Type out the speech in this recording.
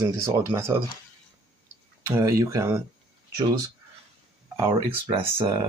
This old method, you can choose our Xpress